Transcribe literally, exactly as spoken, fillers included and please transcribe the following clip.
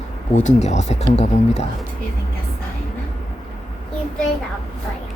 모든 게 어색한가 봅니다. 어떻게 생겼어, 아이나? 입에 없어요.